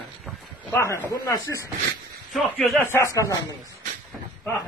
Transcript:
Baxın, bununla siz çox gözəl səs qazandınız. Baxın.